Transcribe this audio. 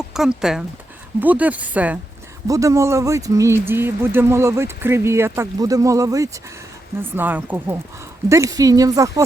Контент. Буде все. Будемо ловити мідії, будемо ловити креветок, будемо ловити, не знаю кого, дельфінів за хвоста.